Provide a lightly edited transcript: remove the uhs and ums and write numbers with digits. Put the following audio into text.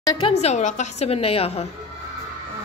كم زورق احسب لنا إياها؟